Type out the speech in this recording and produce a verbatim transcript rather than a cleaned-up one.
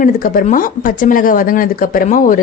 அதுக்கப்புறமா பச்சை மிளகாய் வதங்கினதுக்கு அப்புறமா ஒரு